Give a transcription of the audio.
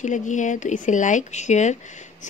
लगी है तो इसे लाइक, शेयर।